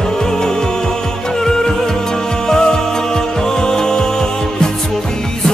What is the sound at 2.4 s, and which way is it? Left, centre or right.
Music, centre.